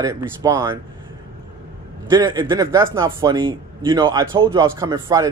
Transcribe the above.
I didn't respond. Then if that's not funny, you know, I told you I was coming Friday.